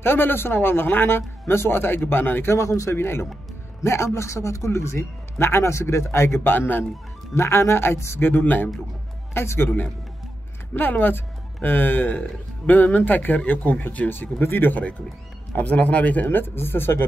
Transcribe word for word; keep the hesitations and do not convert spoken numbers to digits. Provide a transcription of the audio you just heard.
ተመለሱ ናብ ኣምላኽ፣ ንዓና መስዋእቲ ኣይግባኣናን እዩ፣ ከማኹም ሰብ ኢና ኢሎሞ። ናይ ኣምላኽ ሰባት ኩሉ ግዜ ንዓና ስግደት ኣይግባኣናን እዩ፣ ንዓና ኣይትስገዱልና እዮም ዝብሉ፣ ኣይትስገዱልና እዮም ዝብሉ። ምናልባት ብምንታይ ከርእየኩም ሕጂ መሲልኩም? ብቪድዮ ከርእየኩም እየ። ኣብዚ ናትና ቤተ እምነት ዝተሰገዱ።